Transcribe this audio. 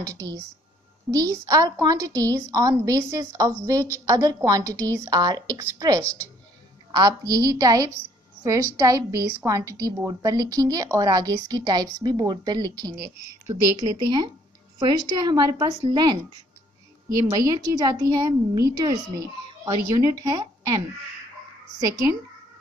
Quantities. These are quantities on basis of which other quantities are expressed. आप यही types, first type base quantity board पर लिखेंगे और आगे इसकी टाइप्स भी बोर्ड पर लिखेंगे। तो देख लेते हैं। फर्स्ट है हमारे पास लेंथ, ये मेजर की जाती है मीटर्स में और यूनिट है m। Second.